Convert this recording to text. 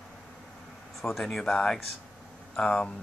for the new bags.